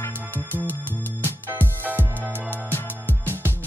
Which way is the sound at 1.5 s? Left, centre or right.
Right.